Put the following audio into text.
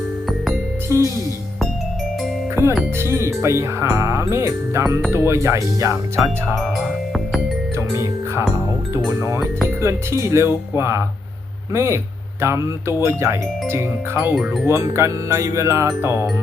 ที่ เคลื่อนที่ไปหาเมฆดำตัวใหญ่อย่างช้าๆ เจ้าเมฆขาวตัวน้อยที่เคลื่อนที่เร็วกว่า เมฆดำตัวใหญ่จึงเข้ารวมกันในเวลาต่อ